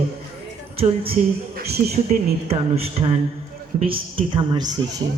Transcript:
চলছে শিশুদের নৃত্যানুষ্ঠান বৃষ্টি থামার শেষে।